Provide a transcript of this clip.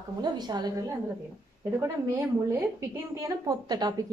මුල විශාල කරලා ඇඳලා තියෙනවා. එතකොට මේ මුලේ පිටින් තියෙන පොත්තට අපි